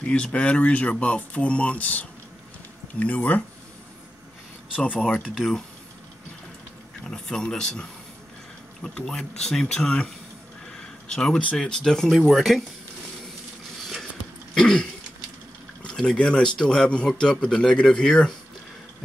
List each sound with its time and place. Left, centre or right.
0.0 s speech: centre
5.3 s speech: centre
7.1 s speech: centre
8.8 s speech: centre
11.1 s speech: centre
14.5 s throat clearing: centre
15.8 s speech: centre